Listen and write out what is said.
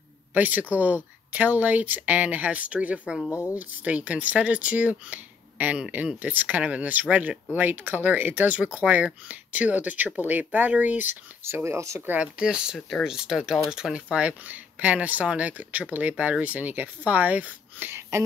Bicycle tail lights, and it has three different molds that you can set it to. And it's kind of in this red light color. It does require two of the AAA batteries. So we also grabbed this. There's the $1.25 Panasonic AAA batteries, and you get five. And